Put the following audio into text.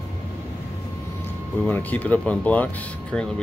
We want to keep it up on blocks. Currently we